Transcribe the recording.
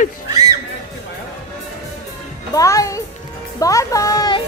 Bye bye bye.